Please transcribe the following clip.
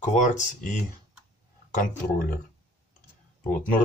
Кварц и контроллер. Вот. Но